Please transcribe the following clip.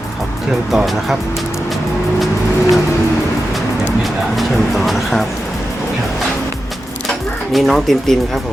เชื่อมต่อนะครับ เชื่อมต่อนะครับ นี่น้องตินตินครับผม